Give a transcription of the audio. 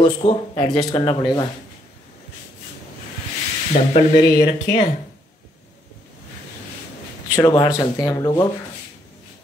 उसको एडजस्ट करना पड़ेगा। डंबल मेरे ये रखे हैं। चलो बाहर चलते हैं हम लोग अब।